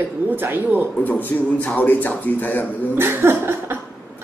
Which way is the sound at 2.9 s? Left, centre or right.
Right.